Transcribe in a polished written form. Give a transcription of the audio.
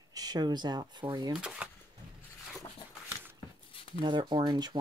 shows out for you. Another orange one.